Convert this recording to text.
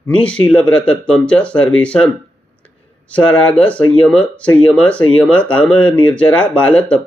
નિશીલવ્રતત્વમ ચ સર્વેષામ. સરાગ સંયમ સંયમા સંયમા કામ નિર્જરા બાલ.